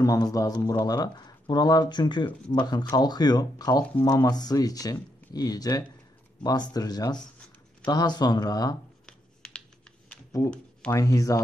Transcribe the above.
Lazım buralara. Buralar çünkü bakın kalkıyor. Kalkmaması için iyice bastıracağız. Daha sonra bu aynı.